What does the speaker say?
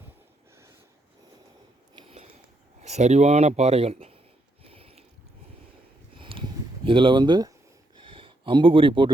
சரிவான பாறைகள். இதில் வந்து அம்புக்குறி போட்டு.